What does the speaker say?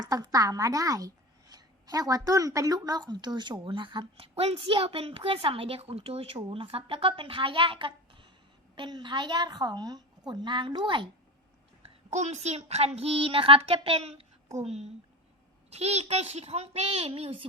ต่างๆมาได้ แฮกวาตุ้นเป็นลูกน้องของโจโฉนะครับเว่นเซียวเป็นเพื่อนสมัยเด็กของโจโฉนะครับ แล้วก็เป็นทายาทของขุนนางด้วย กลุ่มสิบขันทีนะครับ จะเป็นกลุ่ม ที่ใกล้ชิดฮ่องเต้มีอยู่